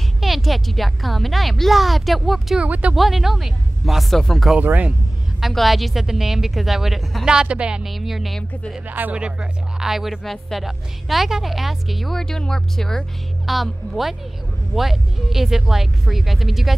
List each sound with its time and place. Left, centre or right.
0.2 s speech: centre
2.6 s speech: centre
3.0 s speech: centre
4.6 s speech: right
5.4 s speech: centre
7.2 s speech: centre
7.9 s speech: centre
8.8 s speech: right; by 16.7 s centre